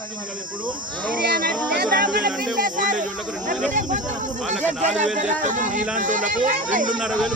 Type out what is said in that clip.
కదా ఇప్పుడు 2,000 అంటే ఓల్డ్ ఏజ్ వాళ్ళకు 2,000 వస్తుంది. వాళ్ళకి 4,000 చేస్తాము, నీలాంటి వాళ్ళకు 2,500.